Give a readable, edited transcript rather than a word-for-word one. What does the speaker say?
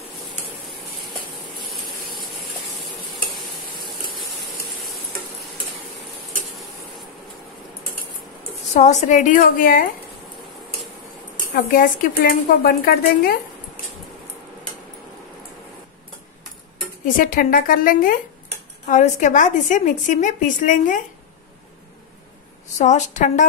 Sauce ready हो गया है। अब गैस की फ्लेम को बंद कर देंगे। इसे ठंडा कर लेंगे और उसके बाद इसे मिक्सी में पीस लेंगे। सॉस ठंडा।